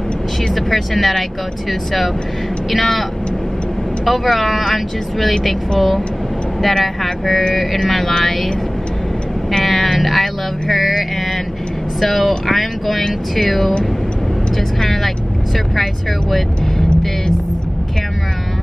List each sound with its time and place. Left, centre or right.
0.6 s speech: centre
9.7 s speech: centre
12.0 s speech: centre
14.9 s speech: centre